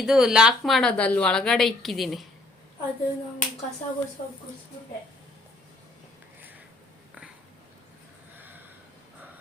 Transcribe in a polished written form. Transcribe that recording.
ಇದು ಲಾಕ್ ಮಾಡೋದು ಅಲ್ಲಿ ಒಳಗಡೆ ಇಕ್ಕಿದ್ದೀನಿ. ಅದು ನಾನು ಕಸ ಗುಡ್ಸುವಾಗ ಗುಡಿಸ್ಬಿಟ್ಟೆ.